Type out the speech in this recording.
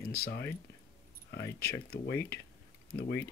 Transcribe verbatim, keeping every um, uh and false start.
Inside, I checked the weight. The weight.